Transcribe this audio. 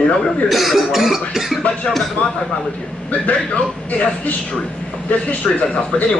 You know, we don't need to do it anymore. My channel got demonetized when I lived here. There you go. It has history. There's history inside this house. But anyway.